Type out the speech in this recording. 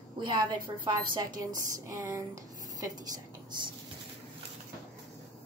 We have it for 5 seconds and 50 seconds.